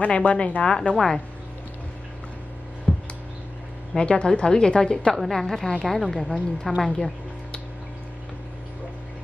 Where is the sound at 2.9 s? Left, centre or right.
Left.